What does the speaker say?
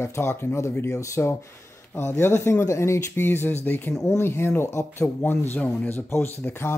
I've talked in other videos. So the other thing with the NHBs is they can only handle up to one zone, as opposed to the